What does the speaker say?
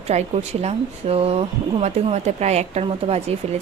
Try করছিলাম। So ঘুমাতে ঘুমাতে প্রায় 1টার মতো বাজিয়ে ফেলেছি।